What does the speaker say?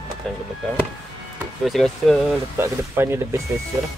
Tekan ke belakang. So saya rasa letak ke depan ni lebih selesa lah.